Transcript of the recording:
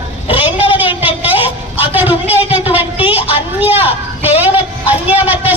రెండవది ఏంటంటే అక్కడ ఉండేటటువంటి అన్యమత.